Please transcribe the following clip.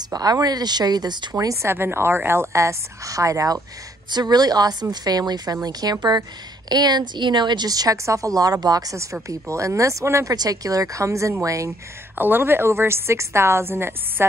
But I wanted to show you this 27 RLS Hideout. It's a really awesome family-friendly camper, and you know, it just checks off a lot of boxes for people. And this one in particular comes in weighing a little bit over 6,700